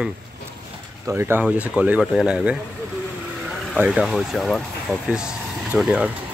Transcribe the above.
ତ ଏଇଟା ହଉଛେ ସେ କଲେଜ ବାଟ ଯେନ୍ ଆଇବେ, ଆଉ ଏଇଟା ହଉଛେ ଆମର୍ ଅଫିସ୍ ଜୁନିୟର।